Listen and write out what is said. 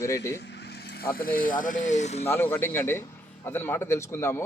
Variety. అతని already ఇది నాలుగో కటింగ్ అండి. అతని మాట తెలుసుకుందాము.